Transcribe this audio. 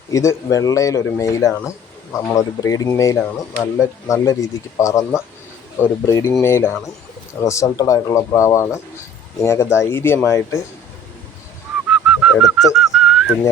ഇത് വെള്ളയിലൊരു മെയിലാണ്. നമ്മളൊരു ബ്രീഡിംഗ് മെയിലാണ്. നല്ല നല്ല രീതിക്ക് പറന്ന ഒരു ബ്രീഡിംഗ് മെയിലാണ്. റിസൾട്ടഡ് ആയിട്ടുള്ള പ്രാവാണ്. നിങ്ങൾക്ക് ധൈര്യമായിട്ട് എടുത്ത് കുഞ്ഞ്.